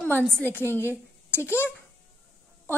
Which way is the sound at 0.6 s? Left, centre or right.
Left.